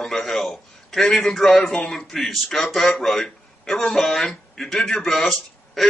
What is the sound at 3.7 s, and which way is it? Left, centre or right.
A man's voice, centre.